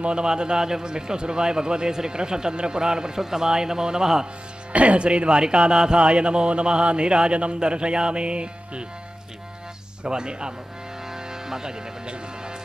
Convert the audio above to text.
નમો નમઃ. તથા વિષ્ણુ સ્વરૂપાય ભગવતે શ્રી કૃષ્ણચંદ્ર પુરાણ પુરુષોત્તમાય નમો નમઃ. શ્રી દ્વારિકાનાથાય નમો નમઃ. નીરાજનમ દર્શયામિ. ભગવાનની આ માતાજીને પણ.